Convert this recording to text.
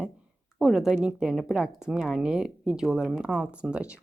Orada linklerini bıraktım. Yani videolarımın altında açık.